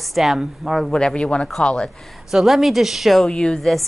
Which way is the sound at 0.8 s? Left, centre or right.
Centre.